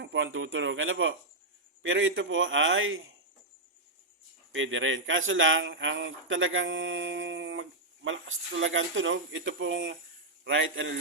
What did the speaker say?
Po ang tutunog. Ano po? Pero ito po ay pwede rin. Kaso lang, ang talagang malakas talaga ang tunog, ito pong right and